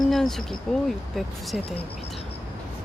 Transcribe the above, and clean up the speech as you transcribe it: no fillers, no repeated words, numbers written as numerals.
3년식이고 609세대입니다.